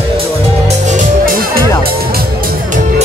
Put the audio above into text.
Non tira.